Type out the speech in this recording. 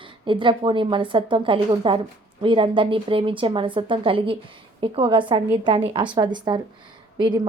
నిద్రపోని మనస్తత్వం కలిగి ఉంటారు. వీరందరినీ ప్రేమించే మనస్తత్వం కలిగి ఎక్కువగా సంగీతాన్ని ఆస్వాదిస్తారు. వీరి.